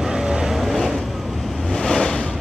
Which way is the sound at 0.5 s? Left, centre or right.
Centre.